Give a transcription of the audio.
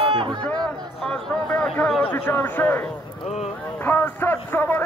Аз номи акай Ҳоҷи Ҷамшед 500 сомонӣ.